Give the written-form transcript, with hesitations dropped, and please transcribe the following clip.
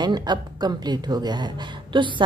अब कंप्लीट हो गया है। तो।